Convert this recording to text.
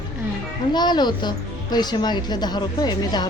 म्हणलं आलं होतं, पैसे मागितले 10 रुपये, मी 10.